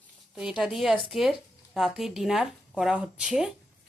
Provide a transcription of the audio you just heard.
তো এটা দিয়ে আজকের রাতে ডিনার করা হচ্ছে।